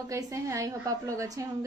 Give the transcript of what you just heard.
कैसे हैं? I hope आप लोग अच्छे होंगे।